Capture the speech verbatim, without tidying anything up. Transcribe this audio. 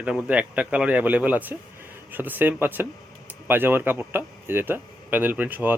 এটার মধ্যে একটা কালারই অ্যাভেলেবেল আছে। সাথে সেম পাচ্ছেন পায়জামার কাপড়টা, এই যেটা প্যানেল প্রিন্ট সহ।